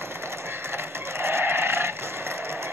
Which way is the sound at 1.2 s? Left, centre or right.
Right.